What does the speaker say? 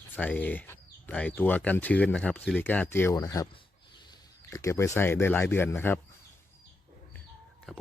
ใส่ ไอตัวกันชื้นนะครับซิลิก้าเจลนะครับ เก็บไว้ใส่ได้หลายเดือนนะครับ